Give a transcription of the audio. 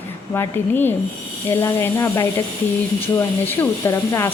వాటిని ఎలాగైనా బయటకు తీయించు అనేసి ఉత్తరం.